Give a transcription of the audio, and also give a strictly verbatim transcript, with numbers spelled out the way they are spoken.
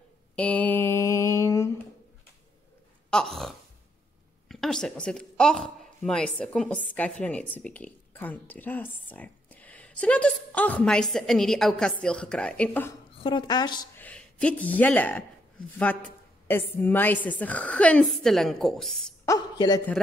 En agt. Daar sit, ons het agt muise. Kom ons skuif hulle net so 'n bietjie kant toe. Daar is sy. So nou het ons agt muise in hierdie ou kasteel gekry. En ag, oh, graad R's, weet julle wat is muise se gunsteling kos? Ag, oh, julle het